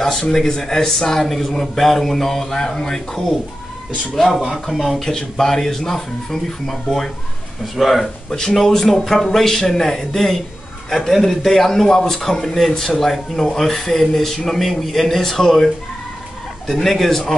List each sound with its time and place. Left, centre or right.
0.3 s speech: centre
4.4 s speech: centre
4.9 s speech: centre
8.3 s speech: left
16.7 s speech: centre